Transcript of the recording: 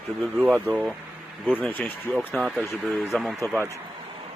Żeby była do górnej części okna, tak żeby zamontować.